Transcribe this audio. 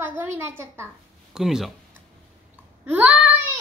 グミになっちゃった。グミじゃん。もういい。